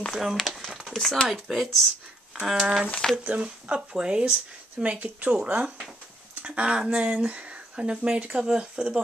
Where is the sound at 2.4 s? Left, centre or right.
Centre.